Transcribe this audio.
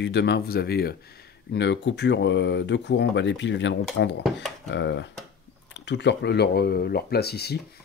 Demain, vous avez une coupure de courant, les piles viendront prendre toute leur place ici.